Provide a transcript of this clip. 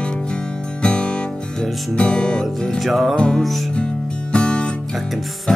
There's no other jobs I can find.